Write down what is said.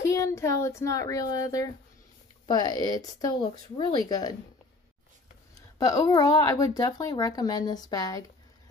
Can tell it's not real leather, but it still looks really good. But overall, I would definitely recommend this bag.